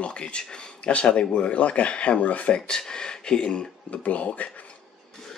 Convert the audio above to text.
Blockage. That's how they work, like a hammer effect hitting the block.